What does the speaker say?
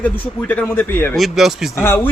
220 টাকার মধ্যে পেয়ে যাবেন। With blouse piece দিয়ে। হ্যাঁ।